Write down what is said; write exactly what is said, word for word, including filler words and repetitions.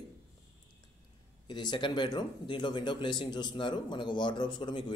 ఇది second bedroom. దీంట్లో window placing చూస్తున్నారు. మనకు వార్డ్రోబ్స్ కూడా మీకు.